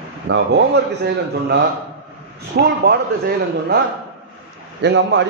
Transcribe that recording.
நான் ஹோம்ஒர்க் செய்யலைன்னு சொன்னால், ஸ்கூல் பாடத்தை செய்யலைன்னு சொன்னால் எங்கள் அம்மா அடி.